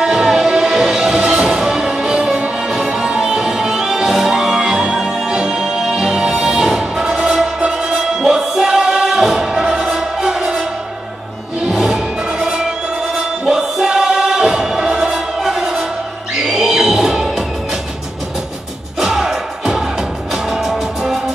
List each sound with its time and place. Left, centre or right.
0.0 s music: centre
11.6 s music: centre
18.9 s music: centre